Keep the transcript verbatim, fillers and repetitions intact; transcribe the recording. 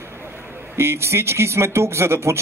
И всички сме тук, за да